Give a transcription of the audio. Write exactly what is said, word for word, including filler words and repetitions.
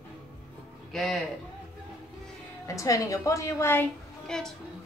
Good. And turning your body away. Good.